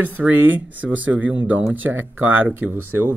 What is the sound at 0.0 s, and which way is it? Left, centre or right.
Speech, right.